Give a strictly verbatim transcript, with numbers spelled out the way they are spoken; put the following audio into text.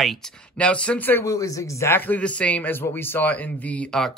Now, Sensei Wu is exactly the same as what we saw in the uh,